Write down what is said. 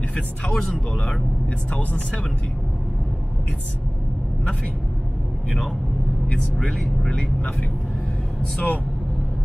If it's $1,000, it's 1,070. It's nothing, you know? It's really, really nothing. So.